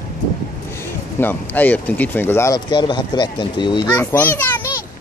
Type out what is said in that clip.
Na, eljöttünk, itt vagyunk az állatkertbe, hát rettentő jó időnk van.